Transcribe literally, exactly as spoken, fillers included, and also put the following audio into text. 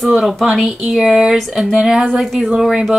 The little bunny ears, and then it has like these little rainbow